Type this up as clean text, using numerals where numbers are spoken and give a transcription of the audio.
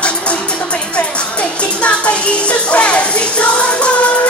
คุยก็ต้องเป็น friend แต่คิดมากไปอีก just friend. Don't worry.